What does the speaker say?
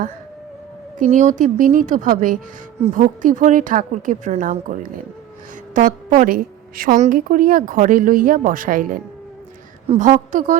তিনি অতি বিনীতভাবে ভক্তিভরে ঠাকুরকে প্রণাম করিলেন। তৎপরে সঙ্গে করিয়া ঘরে লইয়া বসাইলেন। ভক্তগণ।